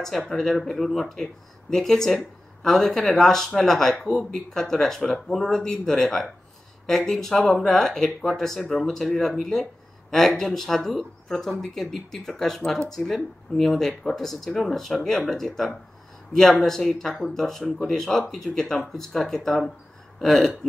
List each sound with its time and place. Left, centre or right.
0.3 s speech: centre